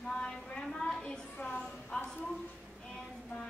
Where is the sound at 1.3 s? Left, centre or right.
Left.